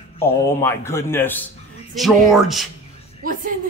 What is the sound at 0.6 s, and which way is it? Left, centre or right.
Speech, centre.